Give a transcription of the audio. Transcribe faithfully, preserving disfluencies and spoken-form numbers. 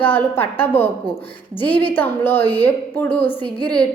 పట్టబోకు. జీవితంలో ఎప్పుడూ సిగరెట్.